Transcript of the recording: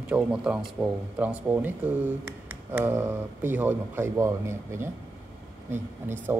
ចូលមក transfo។ Transfo នេះគឺ220 V នេះឃើញទេនេះអានេះ។